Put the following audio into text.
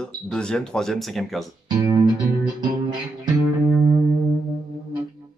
Deuxième, troisième, cinquième case.